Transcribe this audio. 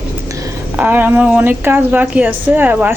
আর আমার অনেক কাজ বাকি আছে।